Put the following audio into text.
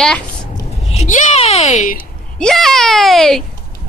Yes! Yay! Yay!